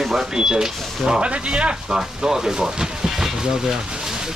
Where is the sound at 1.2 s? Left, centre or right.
Right.